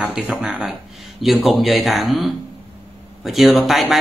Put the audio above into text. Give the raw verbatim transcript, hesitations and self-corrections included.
ប្រទេសស្រុកណាដែរយើងកុំនិយាយថាប្រជាធិបតេយ្យបែប។